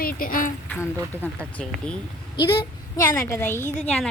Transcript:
നന്തൂട്ടി നട്ട ചെടി. ഇത് ഞാൻ നട്ടതായി. ഇത് ഞാൻ.